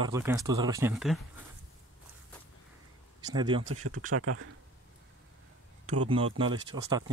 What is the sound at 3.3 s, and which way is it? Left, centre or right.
Speech, centre.